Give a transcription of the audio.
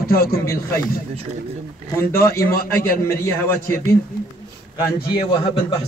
Mewtakum bil xeyr. Hûn daîma eger miriyê hewa çêbîn, qenciyê we hebin behsa.